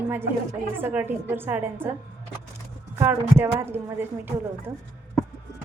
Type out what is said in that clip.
माझे हे सगळं ढीगभर साड्यांचं काढून त्या बादलीमध्येच मी ठेवलं होतं.